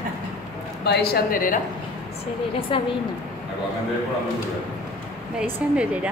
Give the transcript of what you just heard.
Mba'éicha nde réra? Che réra Sabina. Ha ko'ág̃a nde reporandu chupe. Mba'éicha nde réra?